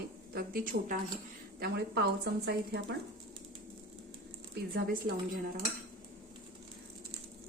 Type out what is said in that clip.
तो अगदी छोटा आहे, त्यामुळे पाव चमचा इथे आपण पिझ्झा बेस लावून घेणार आहोत.